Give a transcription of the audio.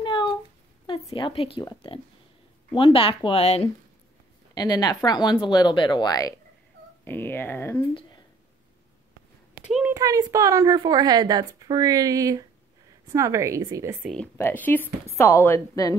No, let's see, I'll pick you up then. One back one, and then that front one's a little bit of white. And teeny tiny spot on her forehead. That's pretty, it's not very easy to see, but she's solid then.